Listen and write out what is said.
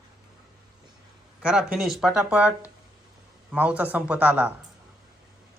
करा फिनिश पटापट, माऊचा संपत आला.